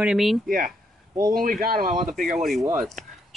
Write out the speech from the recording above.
What I mean? Yeah. Well, when we got him, I wanted to figure out what he was.